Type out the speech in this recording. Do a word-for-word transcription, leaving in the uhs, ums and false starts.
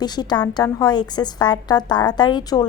বেশি টান টান হয়, এক্সেস ফ্যাটটা তাড়াতাড়ি চলে।